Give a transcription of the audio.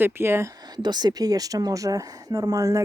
Dosypię jeszcze może normalnego.